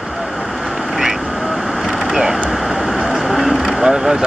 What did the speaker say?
3, 4. Vai, vai.